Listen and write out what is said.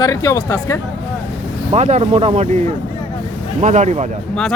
বাজারের কি অবস্থা আজকে? বাজার মোটামুটি মাঝারি বাজার।